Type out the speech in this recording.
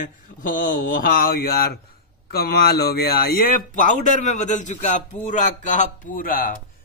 ओ वाह यार, कमाल हो गया, ये पाउडर में बदल चुका पूरा का पूरा।